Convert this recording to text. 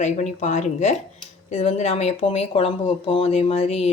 Try பண்ணி பாருங்கள். இது வந்து நாம் எப்போவுமே குழம்பு வைப்போம், அதே மாதிரி.